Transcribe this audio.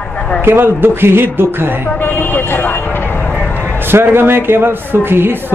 केवल दुख ही दुख है, स्वर्ग में केवल सुख ही सुख।